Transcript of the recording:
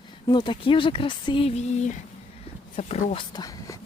Ну такі вже красиві. Це просто.